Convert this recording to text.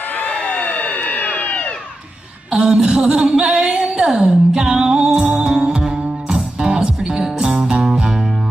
Another man done gone. That was pretty good.